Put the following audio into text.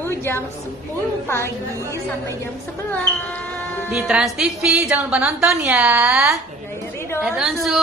Jam 10 pagi sampai jam 11 Di Trans TV, jangan lupa nonton ya. Diary Donsu.